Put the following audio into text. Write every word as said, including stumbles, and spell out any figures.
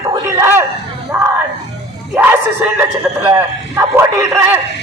தொகுதியில நான் gas cylinder சின்னத்துல நான் போட்டியிடுறேன்.